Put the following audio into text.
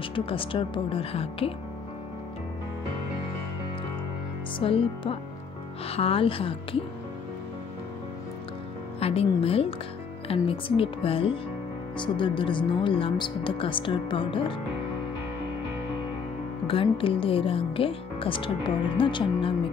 ಅಷ್ಟು custard powder ಹಾಕಿ, ಸ್ವಲ್ಪ ಹಾಲು ಹಾಕಿ, adding milk and mixing it well so that there is no lumps with the custard powder. ಗಂಟಿಲ್ಲದೆ ಇರೋಂಗೆ custard ಪೌಡರ್ನ ಚೆನ್ನಾಗಿ.